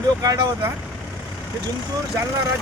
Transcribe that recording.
Video काढला होता. ते जिंतूर जालना.